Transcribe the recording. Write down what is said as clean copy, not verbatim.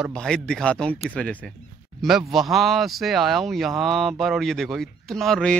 और भाई दिखाता हूँ किस वजह से मैं वहाँ से आया हूँ यहाँ पर। और ये देखो इतना रेत।